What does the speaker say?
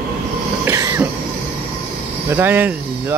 Ngv thaij.